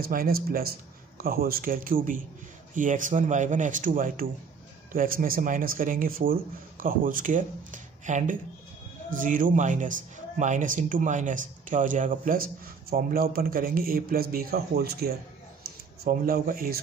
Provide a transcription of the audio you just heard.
Minus plus का whole square QB, ये x1 y1 x2 y2, तो x में से माइनस करेंगे 4 का whole square and 0 minus minus into minus क्या हो जाएगा plus. Formula open करेंगे a plus B का whole square, formula होगा ए।